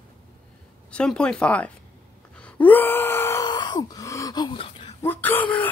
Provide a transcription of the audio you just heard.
7.5. Wrong! Oh my god, we're coming.